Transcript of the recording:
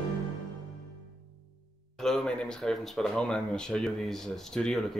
Hello, my name is Javier from Spotahome, and I'm going to show you this studio located